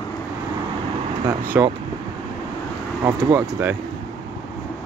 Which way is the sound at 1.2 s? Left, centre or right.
Centre.